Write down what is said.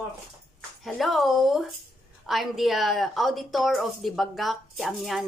Hello, I'm the auditor of the Bagac ti Amianan.